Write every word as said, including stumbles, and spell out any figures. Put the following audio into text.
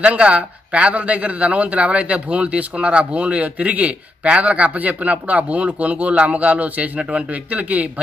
విధంగా పేదల దగ్గర ధనవంతులు ఎవరైతే భూములు తీసుకున్నారో ఆ భూములు తిరిగి పేదలకు అప్పచెప్పినప్పుడు ఆ భూములు కొనుగోలు అమ్మకాలు చేసినటువంటి వ్యక్తులకి.